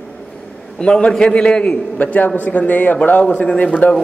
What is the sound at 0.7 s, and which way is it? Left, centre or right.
Speech, centre.